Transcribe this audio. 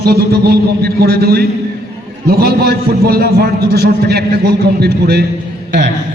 দুটো গোল কমপ্লিট করে 2, লোকাল বয় ফুটবল লাভার দুটো শট থেকে একটা গোল কমপ্লিট করে 1।